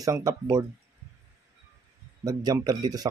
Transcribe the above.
Isang top board, nag-jumper dito sa